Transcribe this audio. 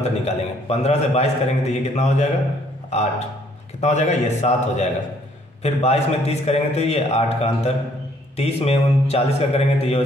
अंतर निकालेंगे। 15 से 22 करेंगे तो ये कितना हो जाएगा 8, कितना हो जाएगा ये 7 हो जाएगा। फिर 22 में 30 करेंगे तो ये 8 का अंतर, 30 में 39 का करेंगे तो ये हो।